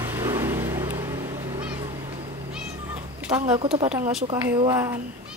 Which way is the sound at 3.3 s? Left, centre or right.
Centre.